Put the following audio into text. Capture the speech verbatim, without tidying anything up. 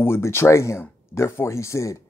Would betray him. Therefore he said,